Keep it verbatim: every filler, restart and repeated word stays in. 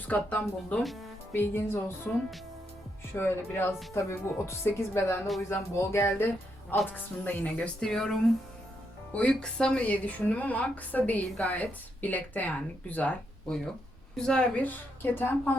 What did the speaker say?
Üst kattan buldum. Bilginiz olsun. Şöyle biraz, tabii bu otuz sekiz bedende, o yüzden bol geldi. Alt kısmını da yine gösteriyorum. Boyu kısa mı diye düşündüm ama kısa değil, gayet bilekte yani, güzel boyu. Güzel bir keten pantolon.